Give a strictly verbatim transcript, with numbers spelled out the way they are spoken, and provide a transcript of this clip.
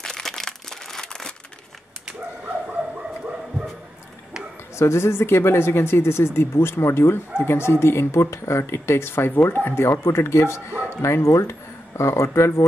So this is the cable. As you can see, this is the boost module. You can see the input, uh, it takes five volt, and the output it gives nine volt uh, or twelve volt.